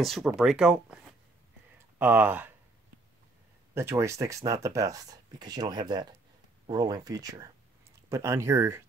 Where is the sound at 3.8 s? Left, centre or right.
Centre.